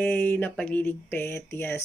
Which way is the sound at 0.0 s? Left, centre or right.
Left.